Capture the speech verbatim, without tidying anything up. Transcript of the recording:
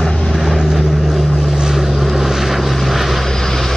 (no speech)